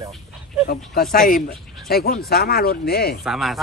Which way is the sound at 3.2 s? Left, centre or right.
Centre.